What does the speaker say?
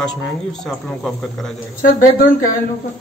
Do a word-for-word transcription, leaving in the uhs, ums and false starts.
में आएंगी, उससे आप लोगों को अवगत कराया जाएगा। सर, बैकग्राउंड क्या है इन लोगों का?